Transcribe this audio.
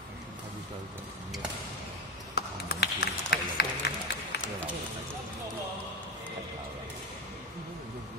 他就叫一个因为他年轻带的老人啊，那个老人太老了。